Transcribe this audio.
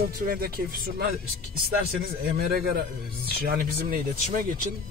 Multimedya keyfi sürmez. İsterseniz EMR yani bizimle iletişime geçin.